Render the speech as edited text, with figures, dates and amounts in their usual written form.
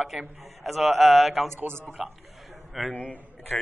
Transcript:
Camp. Also ganz großes Programm. Ein